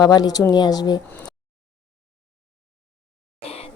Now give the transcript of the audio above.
বাবা লিচু নিয়ে আসবে।